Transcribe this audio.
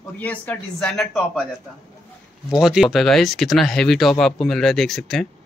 और ये इसका डिजाइनर टॉप आ जाता है। बहुत ही टॉप है गाइस, कितना हैवी टॉप आपको मिल रहा है, देख सकते हैं।